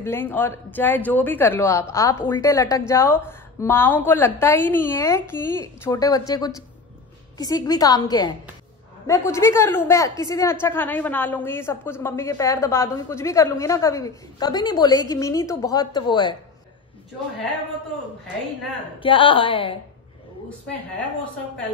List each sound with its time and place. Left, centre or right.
0.0 s a woman's voice: centre
18.9 s a woman's voice: centre